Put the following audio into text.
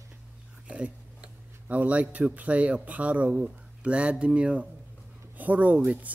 Okay. I would like to play a part of Vladimir Horowitz.